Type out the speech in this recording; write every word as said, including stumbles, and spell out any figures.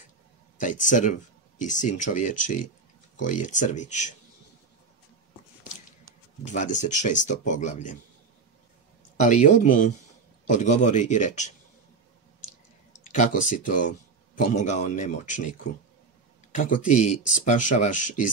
Taj crv i sin čovječi koji je crvić. dvadeset šesto poglavlje. Ali Job mu odgovori i reče: Kako si to pomogao nemoćniku? Kako ti spašavaš iz